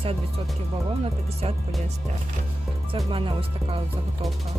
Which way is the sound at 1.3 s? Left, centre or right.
Centre.